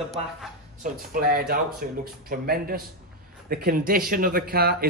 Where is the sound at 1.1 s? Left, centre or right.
Right.